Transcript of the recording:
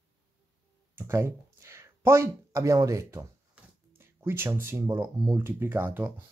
Ok? Poi abbiamo detto, qui c'è un simbolo moltiplicato.